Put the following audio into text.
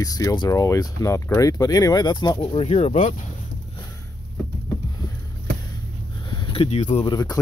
These seals are always not great, but anyway, that's not what we're here about. Could use a little bit of a clean.